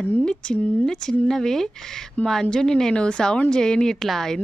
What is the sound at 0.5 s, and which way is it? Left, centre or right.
Speech, left.